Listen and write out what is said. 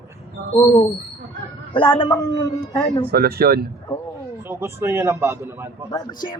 Oo. Wala namang ano. Solusyon. Oo. So gusto niyo ng bago naman po. Bago siyempre.